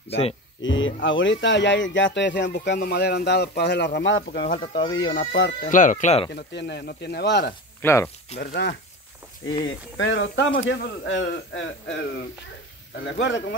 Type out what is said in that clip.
Sí. Y ahorita ya estoy buscando madera andada para hacer la ramada porque me falta todavía una parte. Claro, claro. Que no tiene vara. Claro. ¿Verdad? Pero estamos haciendo el esfuerzo, como